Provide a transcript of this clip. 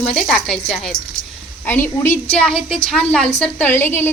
मध्ये टाकायचे आहेत. आणि उडीद जे आहेत ते छान लालसर तळले गेले.